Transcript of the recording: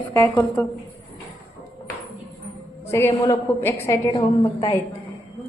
काय करतो. सगळे मुलं खूप एक्सायटेड होऊन बघतायत.